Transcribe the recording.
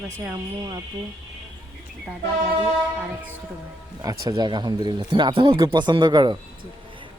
বাসায় আম্মু, আপু, দাদা, দাদি আর এক ছোট ভাই। আচ্ছা যাক, আলহামদুলিল্লাহ। তুমি আতাবলকে পছন্দ করো? জি।